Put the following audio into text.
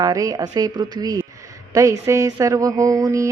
वारे असे पृथ्वी तैसे सर्व होऊनिया.